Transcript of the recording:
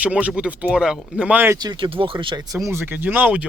Що може бути в Туарегу? Немає тільки двох речей: це музика Dynaudio.